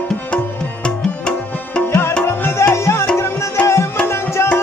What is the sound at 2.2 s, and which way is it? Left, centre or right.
Music, left.